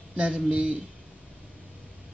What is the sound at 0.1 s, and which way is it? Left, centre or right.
Speech, right.